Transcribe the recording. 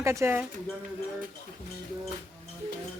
কাছে। উজানের bag, সুকুনের bag, আমার ব্যাগ।